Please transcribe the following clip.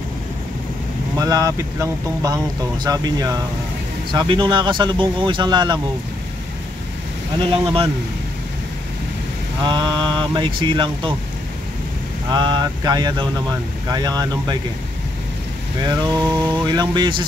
Malapit lang tong bahang to. Sabi niya, sabi nung nakasalubong kong isang Lalamove, ano lang naman, maiksi lang to. At kaya daw naman, kaya nga ng bike eh. Pero ilang beses